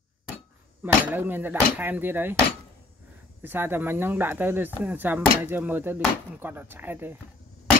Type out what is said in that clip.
បាទឥឡូវមានតែដាក់ថែមទៀតហើយ ដោយសារតែមិញហ្នឹងដាក់ទៅដូចសំតែមើលទៅដូចគាត់អត់ឆ្អែតទេ។